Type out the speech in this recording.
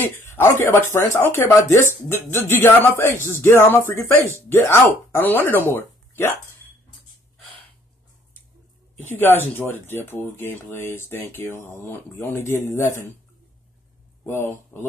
I don't care about your friends. I don't care about this. Just get out of my face. Just get out of my freaking face. Get out. I don't want it no more. Get out. If you guys enjoyed the Deadpool gameplays, thank you. We only did 11. Well, a little.